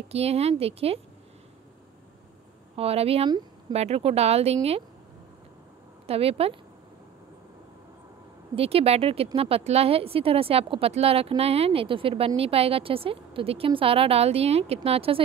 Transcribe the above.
किए हैं देखिए। और अभी हम बैटर को डाल देंगे तवे पर। देखिए बैटर कितना पतला है, इसी तरह से आपको पतला रखना है, नहीं तो फिर बन नहीं पाएगा अच्छे से। तो देखिए हम सारा डाल दिए हैं, कितना अच्छा से।